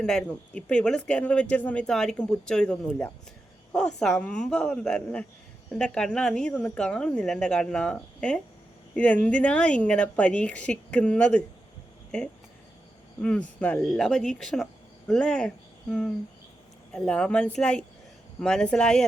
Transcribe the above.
ഉണ്ടായിരുന്നു. ഇപ്പം ഇവള് സ്കാനർ വെച്ച സമയത്ത് ആർക്കും പുച്ഛോ ഇതൊന്നുമില്ല. ഓ സംഭവം തന്നെ. എന്റെ കണ്ണാ, നീ ഇതൊന്നും കാണുന്നില്ല എന്റെ കണ്ണാ. ഇതെന്തിനാ ഇങ്ങനെ പരീക്ഷിക്കുന്നത്? നല്ല പരീക്ഷണം അല്ലേ? എല്ലാം മനസ്സിലായി മനസ്സിലായി.